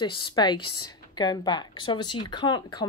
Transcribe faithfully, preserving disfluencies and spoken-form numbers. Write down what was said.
This space going back. So obviously you can't accommodate.